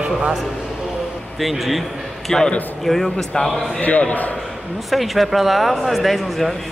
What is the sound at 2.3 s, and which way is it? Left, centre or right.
A man's voice, centre.